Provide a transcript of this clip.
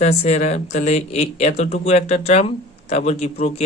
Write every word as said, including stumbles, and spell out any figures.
আছে এরা। তাহলে এই এতটুকু একটা টার্ম, তারপর কি প্রক্রিয়া।